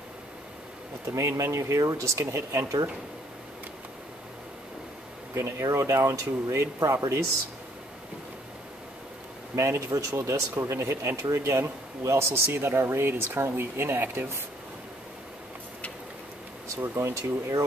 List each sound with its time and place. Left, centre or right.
1.1 s speech: right
5.3 s speech: right
9.6 s speech: right
10.7 s speech: right
12.5 s speech: right
16.8 s speech: right